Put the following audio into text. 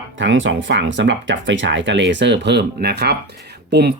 ทั้งสองฝั่งสำหรับจับไฟฉายกับเลเซอร์เพิ่มนะครับ ปุ่ม